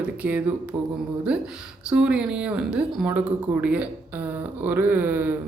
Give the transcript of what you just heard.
கேது போகும்போது சூரியனையே வந்து முடக்கக்கூடிய ஒரு.